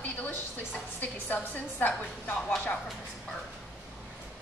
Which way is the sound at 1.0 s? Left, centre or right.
Left.